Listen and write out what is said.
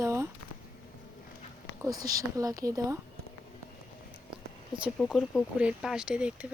দেওয়া, কচুর শাক লাগিয়ে দেওয়া হচ্ছে পুকুর। পুকুরের পাশ দিয়ে দেখতে।